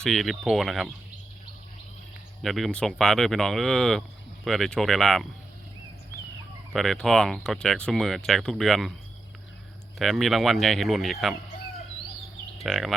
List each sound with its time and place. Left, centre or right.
0.0 s speech: centre
2.4 s speech: centre
6.7 s speech: centre
10.0 s speech: centre
12.6 s speech: centre